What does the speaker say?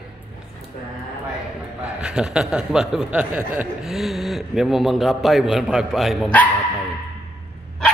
Bye bye. Bye bye. Dia mau menggapai, bukan bye bye, mau menggapai.